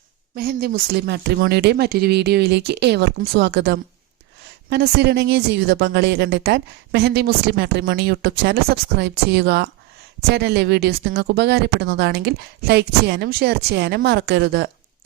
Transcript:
മെഹന്തി മുസ്ലിം മാട്രിമോണിയുടെ മറ്റൊരു വീഡിയോയിലേക്ക് ഏവർക്കും സ്വാഗതം. മനസ്സിലിണങ്ങിയ ജീവിത പങ്കാളിയെ കണ്ടെത്താൻ മെഹന്തി മുസ്ലിം matrimony YouTube channel subscribe ചെയ്യുക. ചാനലിലെ വീഡിയോസ് നിങ്ങൾക്ക് ഉപകാരപ്പെടുന്നതാണെങ്കിൽ ലൈക്ക് ചെയ്യാനും ഷെയർ ചെയ്യാനും മറക്കരുത്.